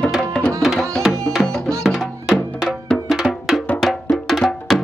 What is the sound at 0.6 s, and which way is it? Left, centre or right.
Music, centre.